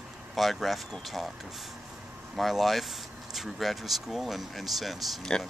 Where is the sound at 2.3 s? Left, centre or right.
Centre.